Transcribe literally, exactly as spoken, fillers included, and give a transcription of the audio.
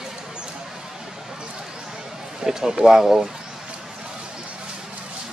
គេថតក្បាលអូន។